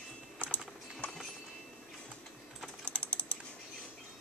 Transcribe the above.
(no speech)